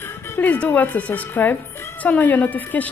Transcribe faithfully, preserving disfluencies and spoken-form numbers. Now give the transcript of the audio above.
Please do well to subscribe, turn on your notification.